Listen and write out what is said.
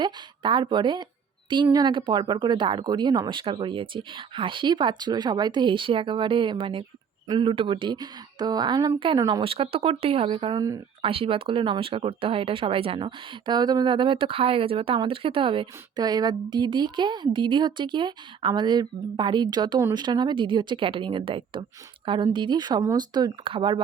তারপরে তিনজনাকে পরপর করে দাঁড় করিয়ে নমস্কার করিয়েছি। হাসিই পাচ্ছিলো, সবাই তো হেসে একেবারে মানে লুটোপুটি। তো আমি বললাম কেন নমস্কার তো করতেই হবে, কারণ আশীর্বাদ করলে নমস্কার করতে হয়, এটা সবাই জানো। তাও তোমার দাদাভাই তো খাওয়া হয়ে গেছে, এবার তো আমাদের খেতে হবে। তো এবার দিদি হচ্ছে গিয়ে আমাদের বাড়ির যত অনুষ্ঠান হবে দিদি হচ্ছে ক্যাটারিংয়ের দায়িত্ব, কারণ দিদি সমস্ত খাবার।